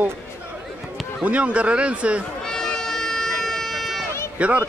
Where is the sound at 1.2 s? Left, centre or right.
Centre.